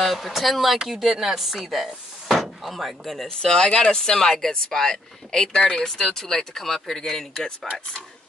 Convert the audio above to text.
Pretend like you did not see that. Oh my goodness. So I got a semi-good spot. 8:30 is still too late to come up here to get any good spots.